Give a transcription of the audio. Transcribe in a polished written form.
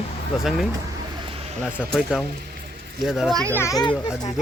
પ્રસંગની અને આ સફાઈ કામ 2 દાડાથી ચાલુ કર્યું. આજ બીજો.